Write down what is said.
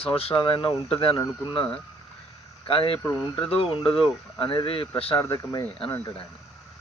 సంవత్సరాలైనా ఉంటుంది అని అనుకున్నా, కానీ ఇప్పుడు ఉంటుందో ఉండదో అనేది ప్రశ్నార్థకమే అని అంటాడు ఆయన.